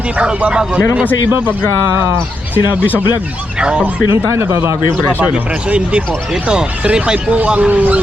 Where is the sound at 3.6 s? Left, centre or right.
Right.